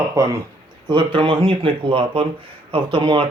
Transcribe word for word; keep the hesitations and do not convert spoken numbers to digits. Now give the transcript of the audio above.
Клапан, електромагнітний клапан, автомат.